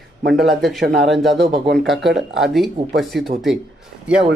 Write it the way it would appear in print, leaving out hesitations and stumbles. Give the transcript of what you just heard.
मंडलाध्यक्ष नारायण जाधव, भगवान काकड आदी उपस्थित होते. यावेळी.